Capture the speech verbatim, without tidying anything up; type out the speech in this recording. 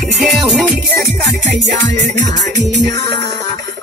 गेहूं के कटैया धानिया।